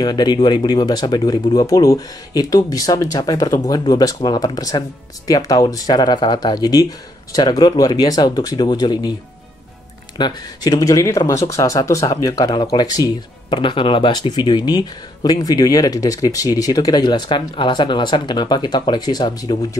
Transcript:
Dari 2015 sampai 2020 itu bisa mencapai pertumbuhan 12,8% setiap tahun secara rata-rata. Jadi secara growth luar biasa untuk Sidomuncul ini. Nah, Sidomuncul ini termasuk salah satu saham yang Kanala koleksi. Pernah Kanala bahas di video ini, link videonya ada di deskripsi. Di situ kita jelaskan alasan-alasan kenapa kita koleksi saham Sidomuncul.